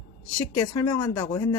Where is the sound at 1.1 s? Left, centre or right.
Centre.